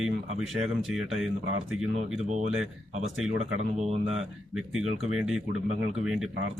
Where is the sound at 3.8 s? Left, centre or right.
Right.